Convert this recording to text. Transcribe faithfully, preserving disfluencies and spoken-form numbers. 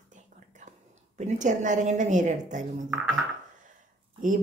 കൊടുക്കാം. പിന്നെ ചെറുനാരങ്ങന്റെ നീരെടുത്താലും മതി കേട്ടോ. ഈ.